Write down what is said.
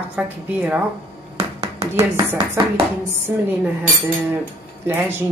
كبيرة ديال الزعتر اللي كينسم لينا هاد العجين.